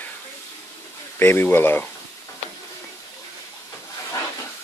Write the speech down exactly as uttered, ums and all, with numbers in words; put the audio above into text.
Baby Willow.